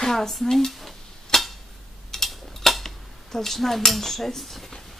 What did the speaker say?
Красный. Толщина 1,6.